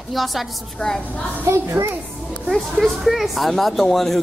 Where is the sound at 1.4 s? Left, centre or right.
Right.